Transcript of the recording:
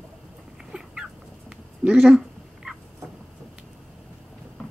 リクちゃん。